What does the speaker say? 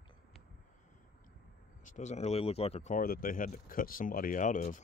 This doesn't really look like a car that they had to cut somebody out of.